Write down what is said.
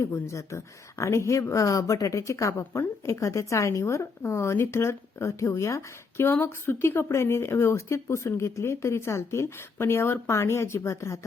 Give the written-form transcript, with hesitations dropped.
निघून जातं. आणि हे बटाट्याचे काप आपण एखाद्या चाळणीवर निथळत ठेवूया किंवा मग सुती कपड्याने व्यवस्थित पुसून घेतले तरी चालतील, पण यावर पाणी अजिबात राहता.